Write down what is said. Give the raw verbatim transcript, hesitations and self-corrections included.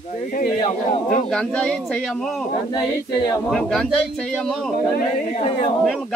మేము గంజాయి చెయ్యము, మేము గంజాయి చెయ్యము, మేము.